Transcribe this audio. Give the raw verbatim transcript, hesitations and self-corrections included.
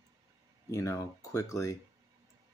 you know, quickly.